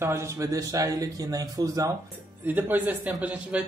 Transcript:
Então a gente vai deixar ele aqui na infusão e depois desse tempo a gente vai